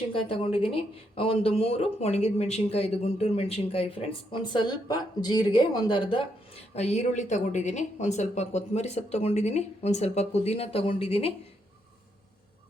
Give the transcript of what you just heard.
ಮೆಣಸಿನ್ಕಾಯಿ ತೊಗೊಂಡಿದ್ದೀನಿ. ಒಂದು 3 ಒಣಗಿದ ಮೆಣಸಿನ್ಕಾಯಿ, ಇದು ಗುಂಟೂರು ಮೆಣಸಿನ್ಕಾಯಿ ಫ್ರೆಂಡ್ಸ್. ಒಂದು ಸ್ವಲ್ಪ ಜೀರಿಗೆ, ಒಂದು ಅರ್ಧ ಈರುಳ್ಳಿ ತೊಗೊಂಡಿದ್ದೀನಿ, ಒಂದು ಸ್ವಲ್ಪ ಕೊತ್ತಂಬರಿ ಸೊಪ್ಪು ತೊಗೊಂಡಿದ್ದೀನಿ, ಒಂದು ಸ್ವಲ್ಪ ಪುದೀನ ತೊಗೊಂಡಿದ್ದೀನಿ.